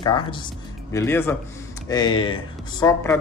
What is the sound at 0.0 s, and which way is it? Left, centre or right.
Speech, centre.